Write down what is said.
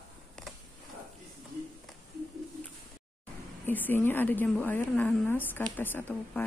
Isinya ada jambu air, nanas, kates atau pepaya.